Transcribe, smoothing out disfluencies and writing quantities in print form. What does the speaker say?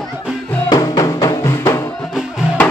(no speech)